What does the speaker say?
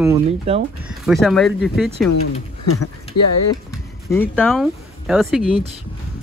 Uno, então vou chamar ele de Fiat Uno. E aí? Então é o seguinte.